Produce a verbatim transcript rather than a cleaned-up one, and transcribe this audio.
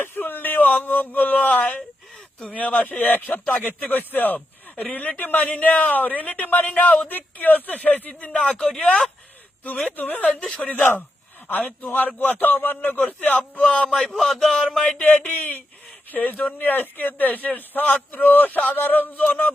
শুনলি অমঙ্গল হয়। তুমি আমার সেই এক সপ্তাহ আগের থেকে কইছো, রিলেটিভ মানি নাও, রিলেটিভ মানি নাও, ওদিক কি হচ্ছে সেই চিন্তা না করিয়া তুমি তুমি হয়তো সরে যাও। আমি তোমার কথা অমান্য করছি আব্বা, my father, my daddy. সেই জন্য আজকে দেশের ছাত্র সাধারণ জন।